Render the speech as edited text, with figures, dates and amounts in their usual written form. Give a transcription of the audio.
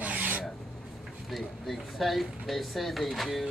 Yet. They say they do.